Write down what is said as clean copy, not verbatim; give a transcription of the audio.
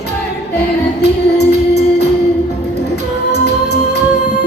പട്ടണത്തിൽ.